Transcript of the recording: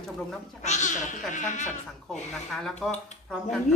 ชมรมนักวิชาการอิสระเพื่อการสร้างสรรค์สังคมนะคะ แล้วก็พร้อมกัน